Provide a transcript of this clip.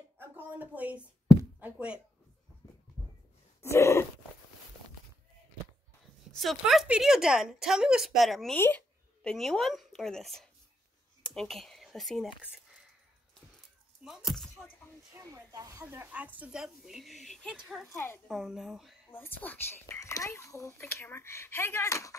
I'm calling the police. I quit. So first video done. Tell me what's better, me, the new one, or this? Okay, let's see next. Moments caught on camera that Heather accidentally hit her head. Oh no. Let's watch it. Can I hold the camera? Hey guys.